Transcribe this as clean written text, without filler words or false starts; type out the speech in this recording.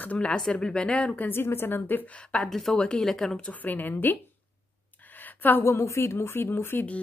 العصير بالبنان، وكنزيد مثلا نضيف بعض الفواكه الا كانوا متوفرين عندي. فهو مفيد مفيد مفيد.